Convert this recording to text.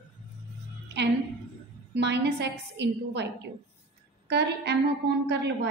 N minus x into y cube. Curl M upon curl y.